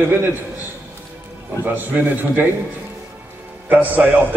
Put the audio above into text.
Winnetous. Und was Winnetou denkt, das sei auch